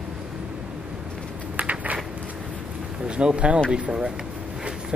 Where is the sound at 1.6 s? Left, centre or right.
Right.